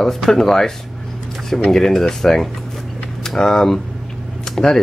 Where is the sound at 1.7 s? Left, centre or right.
Centre.